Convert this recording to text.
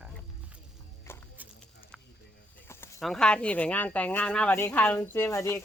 น้องคาที่ไปงานแต่งงานมาสวัสดีค่ะลุงจิมสวัสดี